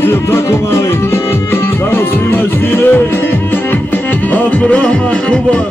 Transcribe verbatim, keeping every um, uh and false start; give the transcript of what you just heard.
Tako mali, samo snimaj stine, Abdurrahman Kuba.